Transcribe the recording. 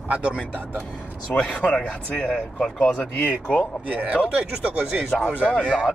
Addormentata. Sueco, ragazzi, è qualcosa di eco, appunto. Yeah, tu è giusto così, esatto, scusami. Esatto.